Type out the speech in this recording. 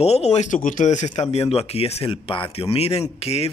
Todo esto que ustedes están viendo aquí es el patio. Miren qué